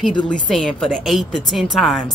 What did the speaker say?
Repeatedly saying for the 8th to 10 times.